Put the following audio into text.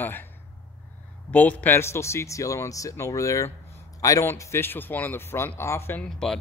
Both pedestal seats, the other one's sitting over there. I don't fish with one in the front often, but